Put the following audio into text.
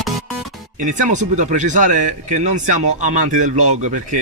Iniziamo subito a precisare che non siamo amanti del vlog perché